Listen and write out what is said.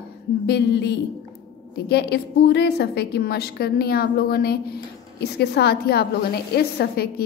बिल्ली। ठीक है, इस पूरे सफ़े की मश्क करनी है आप लोगों ने। इसके साथ ही आप लोगों ने इस सफ़े की।